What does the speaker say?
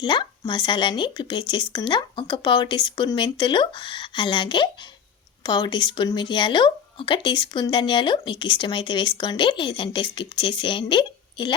ఇలా మసాలాని ప్రిపేర్ చేసుకుందాం. ఒక పావు టీ స్పూన్ మెంతులు, అలాగే పావు టీ స్పూన్ మిరియాలు, ఒక టీ స్పూన్ ధనియాలు. మీకు ఇష్టమైతే వేసుకోండి, లేదంటే స్కిప్ చేసేయండి. ఇలా.